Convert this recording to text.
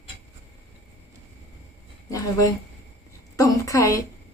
อยากให้เบิ่ง ต้มไข่